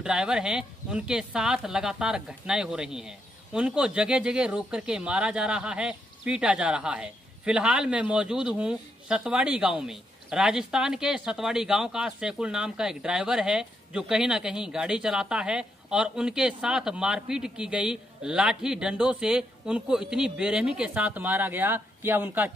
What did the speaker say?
Driver हैं उनके साथ लगातार घटनाएं हो रही हैं। उनको जगह जगह रोक करके मारा जा रहा है, पीटा जा रहा है। फिलहाल मैं मौजूद हूं सतवाड़ी गांव में। राजस्थान के सतवाड़ी गांव का सैकुल नाम का एक ड्राइवर है जो कहीं ना कहीं गाड़ी चलाता है और उनके साथ मारपीट की गई, लाठी डंडों से उनको इतनी बेरहमी के साथ मारा गया कि अब उनका।